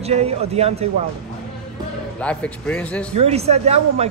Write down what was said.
Or Deontay Wilder? Life experiences. You already sat down with Mike.